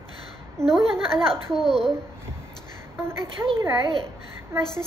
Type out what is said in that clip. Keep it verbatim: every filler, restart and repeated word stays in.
No, you're not allowed to. Um, actually, right, my sister.